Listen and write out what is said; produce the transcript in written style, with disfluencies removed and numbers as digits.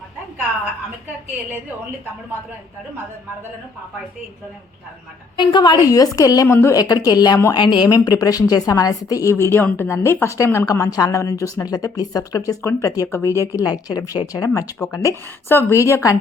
ఇంకా అమెరికాకి వెళ్ళేది ఓన్లీ తమ్ముడు మాత్రం వెళ్తాడు. మరదలను పాప అయితే ఇంట్లోనే ఉంటున్నారు అనమాట. ఇంకా వాడు యూఎస్కి వెళ్ళే ముందు ఎక్కడికి వెళ్ళాము అండ్ ఏమేమి ప్రిపరేషన్ చేసాము అనేసి అయితే ఈ వీడియో ఉంటుందండి. ఫస్ట్ టైం కనుక మన ఛానల్ ఎవరైనా చూసినట్లయితే ప్లీజ్ సబ్స్క్రైబ్ చేసుకోండి. ప్రతి ఒక్క వీడియోకి లైక్ చేయడం, షేర్ చేయడం మర్చిపోకండి. So video.